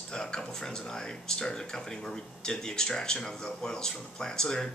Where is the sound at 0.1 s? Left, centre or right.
Centre.